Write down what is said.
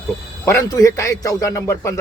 परंतु हे काय 14 नंबर, 15.